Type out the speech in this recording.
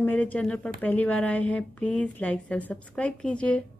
मेरे चैनल पर पहली बार आए हैं, please like share subscribe कीजिए।